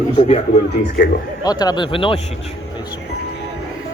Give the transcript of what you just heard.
I powiatu łęczyńskiego. O, teraz będę wynosić. To jest super.